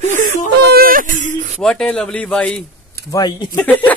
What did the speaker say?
What a lovely Y. Y.